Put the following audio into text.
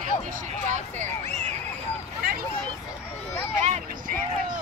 Ellie should jog there.